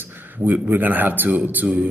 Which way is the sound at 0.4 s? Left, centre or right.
Right.